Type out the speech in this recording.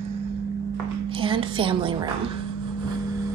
And family room.